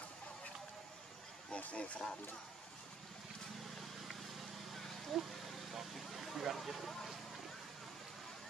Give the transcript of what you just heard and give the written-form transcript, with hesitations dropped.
នេះស្រាត។